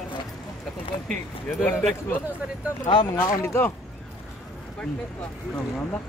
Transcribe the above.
Katong kani. Yan mo. Ah, mga on dito. Apartment ba? Oh, mga on ba?